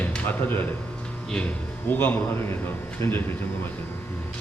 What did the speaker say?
맡아줘야 돼요. 예. 오감으로 활용해서 변전실 점검할 때는.